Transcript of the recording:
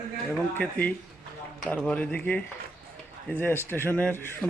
এবং খ্যাতি। তারপর এদিকে এই যে স্টেশনের।